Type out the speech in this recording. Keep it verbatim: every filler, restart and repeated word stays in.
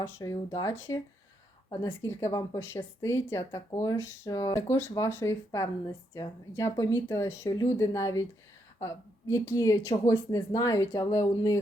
Вашої удачі, наскільки вам пощастить, а також, також вашої впевненості. Я помітила, що люди навіть, які чогось не знають, але у них